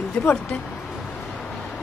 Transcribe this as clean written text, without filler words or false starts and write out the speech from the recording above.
Deporte.